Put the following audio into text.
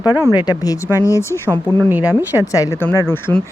পারো। আমরা এটা ভেজ বানিয়েছি, সম্পূর্ণ নিরামিষ। আর চাইলে তোমরা রসুন